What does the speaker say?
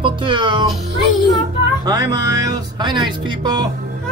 Too. Hi, Papa. Hi, Miles. Hi, nice people.